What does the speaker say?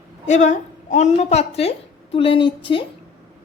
এবার অন্য পাত্রে তুলে নিচ্ছি।